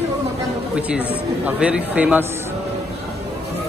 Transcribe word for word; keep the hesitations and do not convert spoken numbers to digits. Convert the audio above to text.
which is a very famous.